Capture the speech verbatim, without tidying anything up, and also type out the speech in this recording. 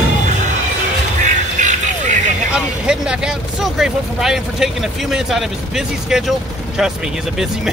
I'm heading back out. So grateful for Ryan for taking a few minutes out of his busy schedule. Trust me, he's a busy man.